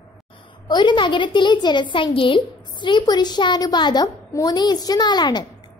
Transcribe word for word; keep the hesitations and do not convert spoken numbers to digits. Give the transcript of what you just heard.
ഒരു നഗരത്തിലെ ജനസംഖ്യയിൽ സ്ത്രീ പുരുഷാനുപാതം മൂന്ന് is to നാലാണ്.